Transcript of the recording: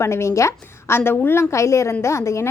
பண்ணுவீங்க. அந்த உள்ளங்கையில இருந்த அந்த